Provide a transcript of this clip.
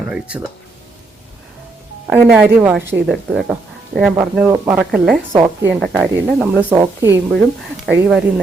ഒഴിച്ചത്. അങ്ങനെ അരി വാഷ് ചെയ്തെടുത്ത് കേട്ടോ. ഞാൻ പറഞ്ഞത് മറക്കല്ലേ, സോക്ക് ചെയ്യേണ്ട കാര്യമില്ല. നമ്മൾ സോക്ക് ചെയ്യുമ്പോഴും കഴുകി വാരി.